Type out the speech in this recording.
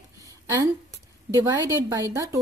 and divided by the